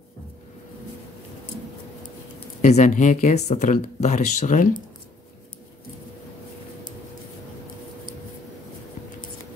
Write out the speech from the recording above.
إذا هيك سطر ظهر الشغل.